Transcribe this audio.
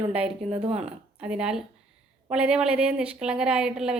ഉണ്ടായിരിക്കുന്നതുമാണ്. അതിനാൽ വളരെ വളരെ നിഷ്കളങ്കരായിട്ടുള്ള.